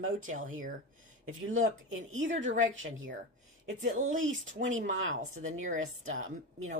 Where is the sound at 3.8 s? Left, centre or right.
Right.